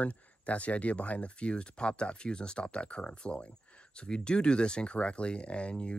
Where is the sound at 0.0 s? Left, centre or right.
Left.